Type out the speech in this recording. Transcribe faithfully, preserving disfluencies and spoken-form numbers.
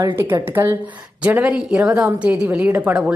டிக்கெட்டுகள் ஜனவரி இருபதாம் தேதி வெளியிடப்பட.